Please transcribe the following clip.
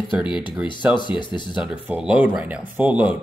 38 degrees Celsius. This is under full load right now. Full load.